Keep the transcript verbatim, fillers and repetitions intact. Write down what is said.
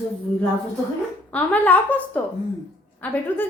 লাউ পোস্ত খাবি? আমার লাউ পোস্ত। হুম। আর বেটুদের।